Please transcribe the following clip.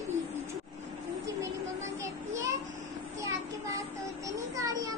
क्योंकि मेरी मम्मा कहती है कि आपके पास तो इतनी गाड़ियाँ।